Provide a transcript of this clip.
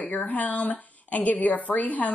Your home and give you a free home.